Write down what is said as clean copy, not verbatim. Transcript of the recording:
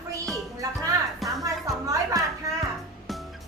ฟรีมูลค่า 3,200 บาทค่ะ